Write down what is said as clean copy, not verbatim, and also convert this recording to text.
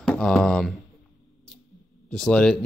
Just let it,